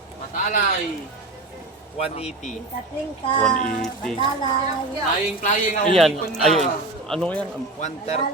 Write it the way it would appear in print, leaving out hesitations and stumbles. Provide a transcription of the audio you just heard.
Matalay. 180. 180. Flying, flying. Ang Iyan, ay, ano yan? 130.